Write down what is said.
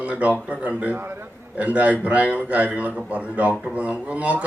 ഡോക്ടറെ കണ്ട് എന്റെ അഭിപ്രായങ്ങളും കാര്യങ്ങളൊക്കെ പറഞ്ഞ് ഡോക്ടർ പറഞ്ഞു, നമുക്ക് നോക്കാം.